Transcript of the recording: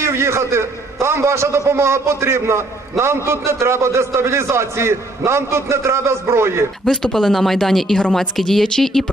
Їхати, там ваша допомога потрібна. Нам тут не треба дестабілізації, нам тут не треба зброї. Виступили на Майдані і громадські діячі, і